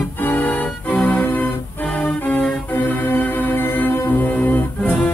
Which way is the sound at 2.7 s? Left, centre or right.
Left.